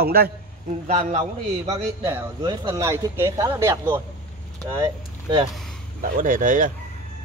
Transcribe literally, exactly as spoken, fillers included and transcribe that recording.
Đây, dàn nóng thì bác ấy để ở dưới phần này thiết kế khá là đẹp rồi. Đấy, đây này, bạn có thể thấy này.